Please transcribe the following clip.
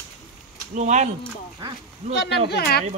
ลุงพันธุ์ ฮะ ต้นนั้นคือหัก